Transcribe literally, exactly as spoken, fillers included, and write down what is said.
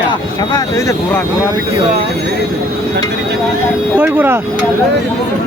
এই যে ঘোড়া ঘোড়া বিক্রি হয়। কই ঘোড়া?